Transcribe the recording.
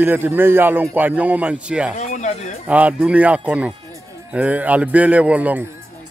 Le ti meŋ ye a loŋ ko a ɲoŋo maŋ siyaa duniyaa kono. Ali bee le wo loŋ.